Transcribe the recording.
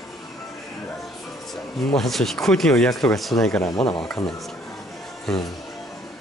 ぐらいです。まあ、ちょっと飛行機の予約とかしてないから、まだわかんないですけど。うん。